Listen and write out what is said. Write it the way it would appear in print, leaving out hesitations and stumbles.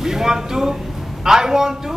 We want to, I want to.